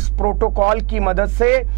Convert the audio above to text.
Protocol की मदद से।